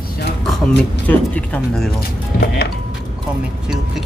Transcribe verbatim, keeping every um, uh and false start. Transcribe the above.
蚊めっちゃ寄ってきたんだけど。蚊めっちゃ寄ってき